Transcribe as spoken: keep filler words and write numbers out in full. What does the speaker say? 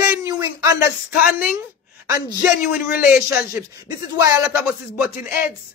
Genuine understanding and genuine relationships. This is why a lot of us is butting heads.